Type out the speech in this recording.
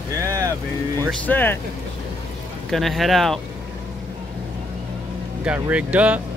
Yeah, baby. We're set. Gonna head out. Got rigged up.